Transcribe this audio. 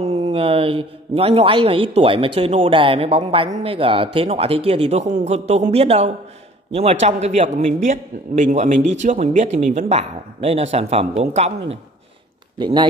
Nhõi nhõi mà ít tuổi mà chơi nô đề mới bóng bánh với cả thế nọ thế kia thì tôi không biết đâu. Nhưng mà trong cái việc mình biết, mình gọi mình đi trước mình biết thì mình vẫn bảo đây là sản phẩm của ông Cõng này. Hiện nay.